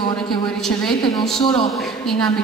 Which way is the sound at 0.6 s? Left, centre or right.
Centre.